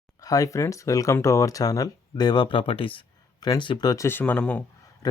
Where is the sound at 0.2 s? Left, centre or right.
Left.